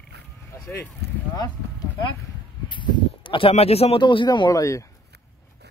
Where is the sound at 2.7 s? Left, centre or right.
Left.